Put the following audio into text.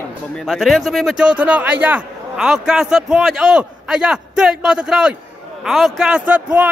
បាទត្រៀមសមីមកចូលថ្នងអាយ៉ាឱកាសសិតភ័ញអូអាយ៉ាទេកបោះទៅក្រោយឱកាសសិតភ័ញ។